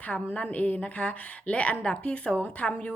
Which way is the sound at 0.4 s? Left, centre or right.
Left.